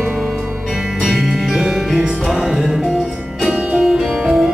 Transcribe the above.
Liebe ist alles.